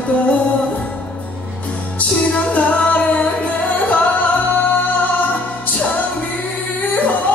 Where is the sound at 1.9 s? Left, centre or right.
Left.